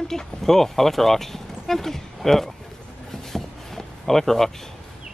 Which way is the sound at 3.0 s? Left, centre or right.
Centre.